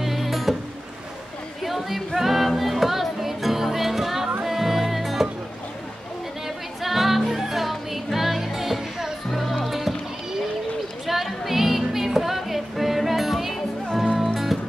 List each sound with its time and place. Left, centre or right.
0.0 s music: centre
1.6 s music: centre
6.4 s music: centre
11.1 s music: centre